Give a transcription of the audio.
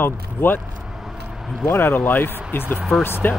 What you want out of life is the first step.